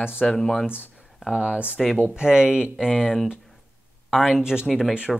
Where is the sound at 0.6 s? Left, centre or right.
Right.